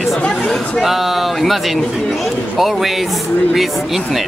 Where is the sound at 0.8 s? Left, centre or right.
Centre.